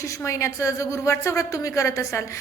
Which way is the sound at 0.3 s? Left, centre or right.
Left.